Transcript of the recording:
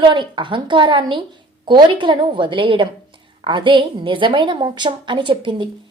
లోని అహంకారాన్ని, కోరికలను వదిలేయడం, అదే నిజమైన మోక్షం అని చెప్పింది.